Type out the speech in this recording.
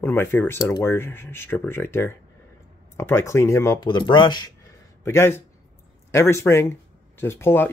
One of my favorite set of wire strippers right there. I'll probably clean him up with a brush. But guys, every spring, just pull out